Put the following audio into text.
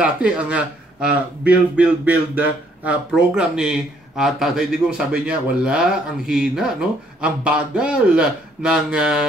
Dati ang Build, Build, Build program ni Tatay Digong, sabi niya, wala, ang hina, no? Ang bagal ng